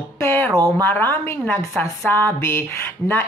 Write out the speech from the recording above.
Pero maraming nagsasabi na